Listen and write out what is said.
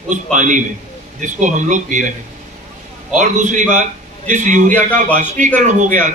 उस पानी में जिसको हम लोग पी रहे हैं। और दूसरी बात, जिस यूरिया का वाष्पीकरण हो गया।